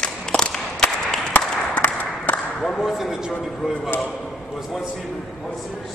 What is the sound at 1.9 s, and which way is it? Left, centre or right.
Applause, left.